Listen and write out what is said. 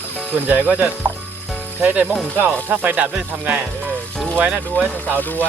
ส่วนใหญ่ก็จะ ใช้แต่หม้อหุงข้าวถ้าไฟดับด้วยทำไงเออดูไว้นะดูไว้สาวๆดูไว้